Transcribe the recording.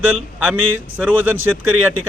आम्ही सर्वजण शेतकरी या ठिकाणी.